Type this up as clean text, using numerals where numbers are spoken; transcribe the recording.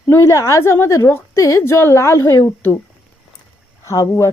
নইলে আজ আমাদের রক্তে জল লাল হয়ে উঠত। হাবু আর